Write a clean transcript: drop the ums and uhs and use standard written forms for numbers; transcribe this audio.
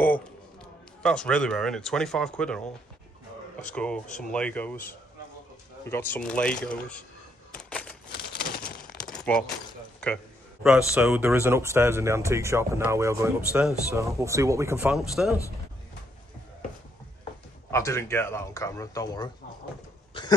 Oh, that's really rare, isn't it? 25 quid and all. Let's go, some Legos. We got some Legos. What? Okay. Right, so there is an upstairs in the antique shop and now we are going upstairs, so we'll see what we can find upstairs. I didn't get that on camera, don't worry.